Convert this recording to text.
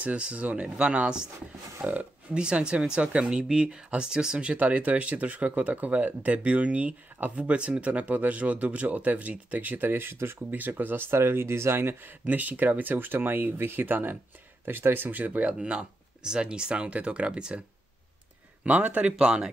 Ze sezóny 12. Design se mi celkem líbí a zjistil jsem, že tady to je ještě trošku jako takové debilní a vůbec se mi to nepodařilo dobře otevřít, takže tady ještě trošku, bych řekl, zastaralý design, dnešní krabice už to mají vychytané. Takže tady se můžete podívat na zadní stranu této krabice. Máme tady plánek.